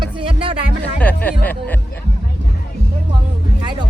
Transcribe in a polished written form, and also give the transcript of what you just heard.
สิเฮ็ดแนวใดมันหลายนาทีเหลือเกิน เพิ่งมองขายดอก